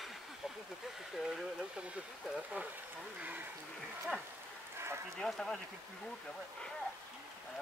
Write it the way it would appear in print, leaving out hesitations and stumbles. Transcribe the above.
En plus, le pire, c'est que là où ça monte le plus, c'est à la fin. Ah oui, mais Ah, tu dis, oh, ça va, j'ai fait le plus gros, puis après.